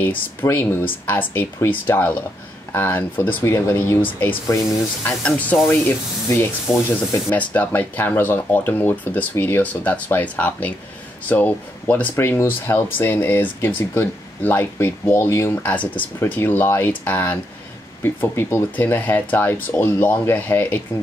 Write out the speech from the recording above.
A spray mousse as a prestyler. And for this video, I'm going to use a spray mousse. And I'm sorry if the exposure is a bit messed up. My camera's on auto mode for this video, so that's why it's happening. So what a spray mousse helps in is gives you good lightweight volume, as it is pretty light, and for people with thinner hair types or longer hair, it can